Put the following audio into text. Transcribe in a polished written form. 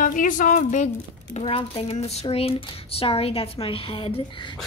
If you saw a big brown thing in the screen, sorry, that's my head.